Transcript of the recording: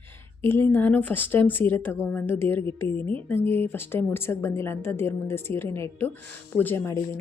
ಇಲ್ಲಿ ನಾನು first time ಸೀರೆ ತೊಗೊಂಬಂದು ದೇವ್ರಿಗೆ ಇಟ್ಟಿದ್ದೀನಿ. ನನಗೆ ಫಸ್ಟ್ ಟೈಮ್ ಉಡ್ಸೋಕ್ಕೆ ಬಂದಿಲ್ಲ ಅಂತ ದೇವ್ರ ಮುಂದೆ ಸೀರೆನ ಇಟ್ಟು ಪೂಜೆ ಮಾಡಿದ್ದೀನಿ.